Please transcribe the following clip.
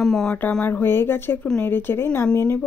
মোয়াটা আমার হয়ে গেছে, একটু নেড়ে চেড়েই নামিয়ে নেব।